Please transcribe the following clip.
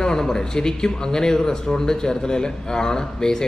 വേണം പറയാം. ശരിക്കും അങ്ങനെ ഒരു റെസ്റ്റോറൻറ്റ് ചേർത്തലയിൽ ആണ് ബേസ്.